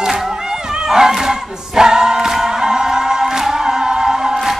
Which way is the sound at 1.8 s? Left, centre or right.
Right.